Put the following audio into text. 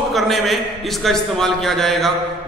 करने में इसका इस्तेमाल किया जाएगा।